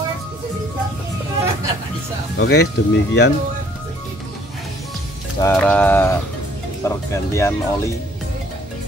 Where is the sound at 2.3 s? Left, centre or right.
Left.